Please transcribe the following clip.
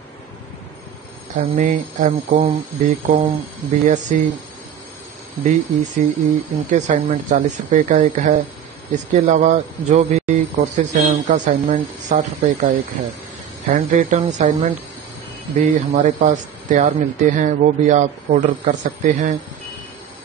MA, MCom, BCom, BSc, DECE इनके assignment 40 रुपये का एक है। इसके अलावा जो भी कोर्सेज हैं उनका असाइनमेंट 60 रुपये का एक है। Hand written assignment भी हमारे पास तैयार मिलते हैं, वो भी आप ऑर्डर कर सकते हैं।